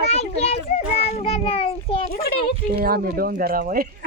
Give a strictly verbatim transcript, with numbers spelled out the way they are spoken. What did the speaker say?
हे आम्ही डोंगरावर.